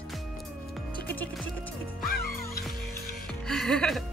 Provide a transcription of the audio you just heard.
Chicka, chicka, chicka, chicka.